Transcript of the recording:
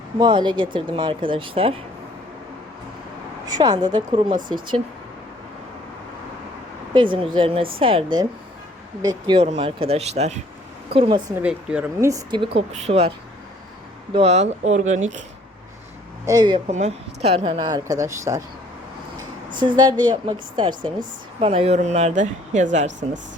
Bu hale getirdim arkadaşlar. Şu anda da kuruması için bezin üzerine serdim. Bekliyorum arkadaşlar. Kurumasını bekliyorum. Mis gibi kokusu var. Doğal, organik, ev yapımı tarhana arkadaşlar. Sizler de yapmak isterseniz bana yorumlarda yazarsınız.